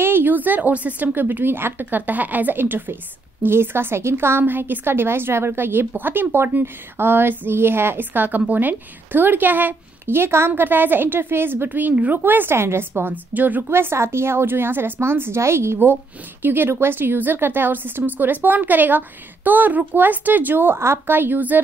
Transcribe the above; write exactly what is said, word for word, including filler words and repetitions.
User और system के between act करता है as a interface. ये इसका सेकंड काम है, किसका, डिवाइस ड्राइवर का। ये बहुत इंपॉर्टेंट ये है इसका कंपोनेंट। थर्ड क्या है, ये काम करता है as a interface between request and response. जो रिक्वेस्ट आती है और जो यहाँ से रेस्पॉन्स जाएगी वो, क्योंकि रिक्वेस्ट यूजर करता है और सिस्टम उसको रिस्पॉन्ड करेगा, तो रिक्वेस्ट जो आपका यूजर।